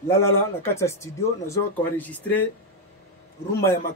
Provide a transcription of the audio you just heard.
Lalala na kati ya studio, nazo koenregistrer rumba ya.